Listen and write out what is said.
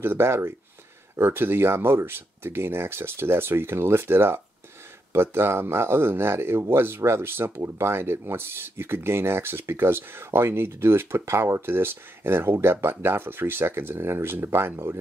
To the battery or to the motors to gain access to that, so you can lift it up. But other than that, it was rather simple to bind it once you could gain access, because all you need to do is put power to this and then hold that button down for 3 seconds and it enters into bind mode.